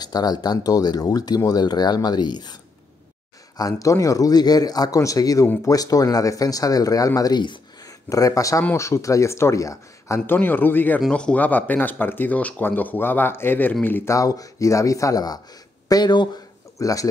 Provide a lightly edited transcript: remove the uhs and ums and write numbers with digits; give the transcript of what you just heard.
Estar al tanto de lo último del Real Madrid. Antonio Rüdiger ha conseguido un puesto en la defensa del Real Madrid. Repasamos su trayectoria. Antonio Rüdiger no jugaba apenas partidos cuando jugaba Éder Militão y David Alaba, pero las